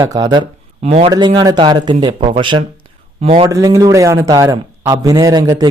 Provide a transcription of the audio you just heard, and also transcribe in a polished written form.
ഖാദർ. മോഡലിംഗാണ് താരത്തിന്റെ പ്രൊഫഷൻ. മോഡലിംഗിലൂടെയാണ് താരം അഭിനയ രംഗത്തേക്ക്.